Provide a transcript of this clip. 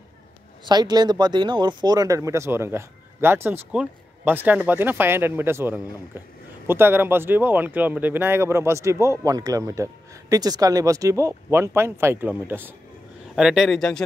சைட்லேருந்து பார்த்தீங்கன்னா ஒரு 400 மீட்டர்ஸ் வருங்க. Godson school bus stand பார்த்தீங்கன்னா 500 metres வருங்க நமக்கு. Puthagaram bus depot 1 kilometre, Vinayagapuram bus depot 1 kilometre, teachers colony bus depot 1.5 kilometres, Retteri junction.